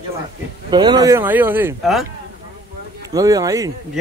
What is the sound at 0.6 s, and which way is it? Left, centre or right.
Speech, centre.